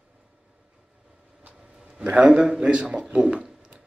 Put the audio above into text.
لهذا ليس مطلوبا.